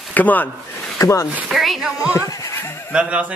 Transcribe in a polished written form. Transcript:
Come on, come on. There ain't no more. Nothing else.